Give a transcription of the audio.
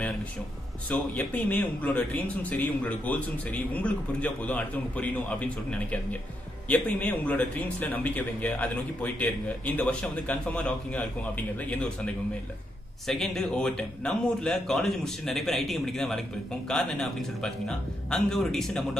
விஷயம். ஸோ எப்பயுமே உங்களோட ட்ரீம்ஸும் சரி உங்களோட கோல்ஸும் சரி உங்களுக்கு புரிஞ்சா போதும், அடுத்தவங்க புரியணும் அப்படின்னு சொல்லிட்டு நினைக்காதீங்க. எப்பயுமே உங்களோட ட்ரீம்ஸ்ல நம்பிக்கை வைங்க, அதை நோக்கி போயிட்டே இருங்க. இந்த வருஷம் வந்து கன்ஃபார்மா ராக்கிங்கா இருக்கும் அப்படிங்கிறதுல எந்த ஒரு சந்தேகமுமே இல்லை. Second, over time. நம்ம ஊர்ல காலேஜ் முடிச்சுட்டு நிறைய பேர் ஐடி கம்பெனிக்கு தான் வேலைக்கு போயிருப்போம். காரணம் என்ன அப்படின்னு சொல்லிட்டு பாத்தீங்கன்னா, அங்க ஒரு டீசென்ட் அமௌண்ட்.